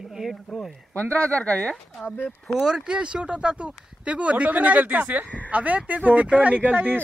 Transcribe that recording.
8 pro है। 15,000 का ये? अबे 4K shoot होता तू तेरे को दिख रहा है फोटो भी निकलती इससे। अबे तेरे को फोटो निकलती।